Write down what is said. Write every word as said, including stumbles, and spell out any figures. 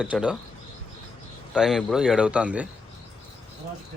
వచ్చాడు. టైం ఇప్పుడు ఏడవుతుంది.